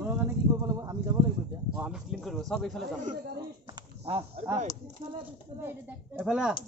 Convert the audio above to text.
কাৰণে কি কৰিব লাগিব? আমি যাব লাগিব এতিয়া। অঁ, আমি ক্লিন কৰিব চব এইফালে যাম। আহ, আহ। এফালে আহ।